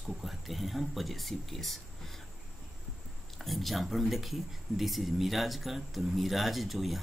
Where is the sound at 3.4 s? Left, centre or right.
Centre.